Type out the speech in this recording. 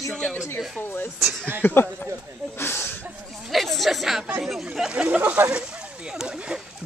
You live it to your fullest. It's just happening.